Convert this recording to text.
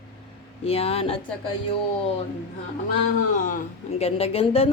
Yan, at saka yun. Ha, ama, ha. Ang ganda-ganda.